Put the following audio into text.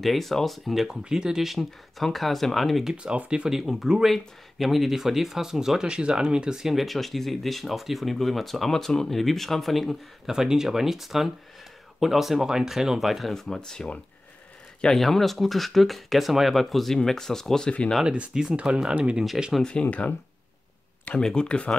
Days aus in der Complete Edition von KSM Anime, gibt es auf DVD und Blu-ray. Wir haben hier die DVD-Fassung. Sollte euch dieser Anime interessieren, werde ich euch diese Edition auf DVD und Blu-ray mal zu Amazon unten in der Videobeschreibung verlinken. Da verdiene ich aber nichts dran. Und außerdem auch einen Trailer und weitere Informationen. Ja, hier haben wir das gute Stück. Gestern war ja bei ProSieben Maxx das große Finale des diesen tollen Anime, den ich echt nur empfehlen kann. Hat mir gut gefallen.